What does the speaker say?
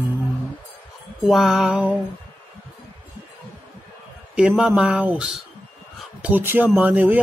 Wow. In my mouse. Put your money where